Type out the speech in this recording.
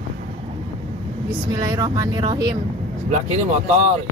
Bismillahirrahmanirrahim. Sebelah kiri motor.